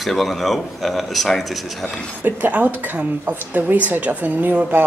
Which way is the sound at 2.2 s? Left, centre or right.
Right.